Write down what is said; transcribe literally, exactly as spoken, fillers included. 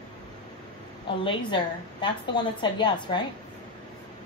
A laser. That's the one that said yes, right?